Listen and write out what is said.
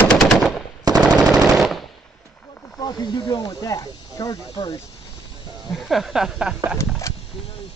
What the fuck are you doing with that? Charge it first.